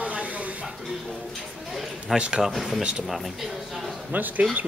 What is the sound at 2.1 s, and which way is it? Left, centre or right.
Speech, right.